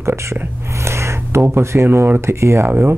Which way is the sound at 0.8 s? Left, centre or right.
Right.